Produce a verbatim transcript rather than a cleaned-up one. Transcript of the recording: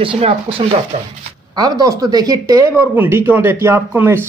से मैं आपको समझाता हूँ। अब दोस्तों देखिए टेब और गुंडी क्यों देती है, आपको मैं।